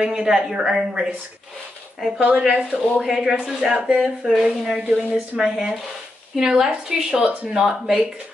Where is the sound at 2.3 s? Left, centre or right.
Right.